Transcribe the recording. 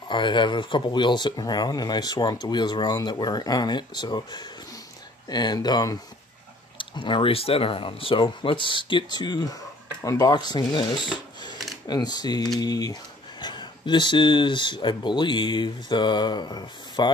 I have a couple wheels sitting around, and I swapped the wheels around that were on it. So, and I raced that around. So let's get to unboxing this and see. This is, I believe, the